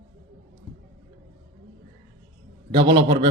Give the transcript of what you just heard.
Developer.